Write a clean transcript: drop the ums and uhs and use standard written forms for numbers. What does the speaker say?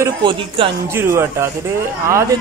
ഒരു പൊതിക്ക് 5 രൂപ കേട്ടോ. അതിൽ ആദ്യം.